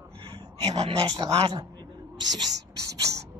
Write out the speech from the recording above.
Imam nešto važno. Ps, ps, ps, ps.